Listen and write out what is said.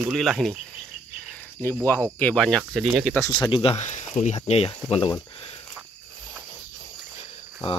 Alhamdulillah ini buah oke banyak, jadinya kita susah juga melihatnya ya teman-teman.